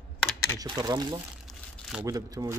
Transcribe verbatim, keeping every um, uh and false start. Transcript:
نشوف الرملة موجودة، بتبقى موجودة.